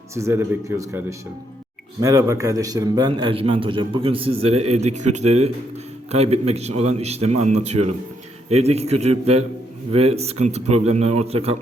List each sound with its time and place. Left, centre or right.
0.1 s a man's voice: centre